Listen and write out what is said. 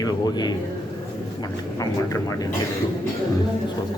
ನೀವೇ ಹೋಗಿ ಮಾನಿಟ್ರ್ ಮಾಡಿ ಅಂತ ಹೇಳಿದರು. ಸೊ.